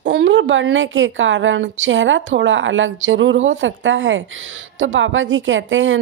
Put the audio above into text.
उम्र बढ़ने के कारण चेहरा थोड़ा अलग जरूर हो सकता है। तो बाबा जी कहते हैं।